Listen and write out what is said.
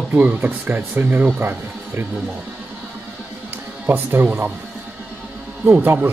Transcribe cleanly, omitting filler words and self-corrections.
Так сказать, своими руками придумал. По струнам. Ну, там уже.